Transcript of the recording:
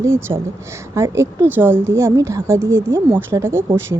চলে। আর একটু জল দিয়ে আমি ঢাকা দিয়ে দিয়ে মশলাটাকে কষিয়ে।